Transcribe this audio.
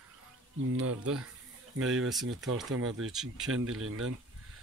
Bunlar da meyvesini tartamadığı için kendiliğinden.